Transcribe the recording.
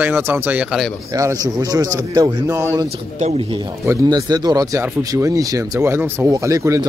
تشاينا تاون حتى هي قريبه. يلا نشوفوا واش نتغداو هنا ولا نتغداو لهيها. وهاد الناس هادو راه تيعرفوا يمشيو نيشان، حتى واحد ما مسوق عليك ولا انت.